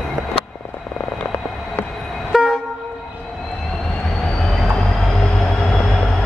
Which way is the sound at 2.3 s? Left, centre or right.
Centre.